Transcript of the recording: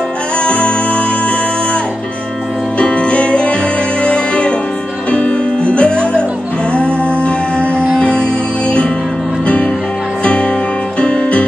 Eyes. Yeah, love bites.